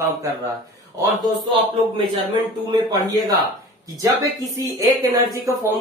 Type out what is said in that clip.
काम कर रहा है। और दोस्तों आप लोग मेजरमेंट 2 में पढ़िएगा कि जब किसी एक एनर्जी का फॉर्म।